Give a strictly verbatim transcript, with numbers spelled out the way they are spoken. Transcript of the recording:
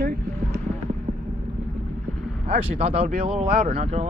I actually thought that would be a little louder, not gonna lie.